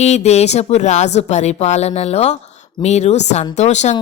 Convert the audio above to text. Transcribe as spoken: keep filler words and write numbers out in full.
ఈ దేశపు రాజు పరిపాలనలో మీరు సంతోషంగా.